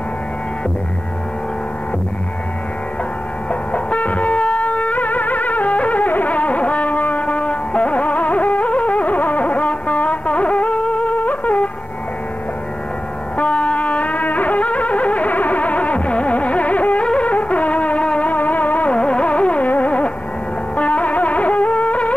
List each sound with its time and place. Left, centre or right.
3.7 s music: left
13.4 s music: left
18.9 s music: left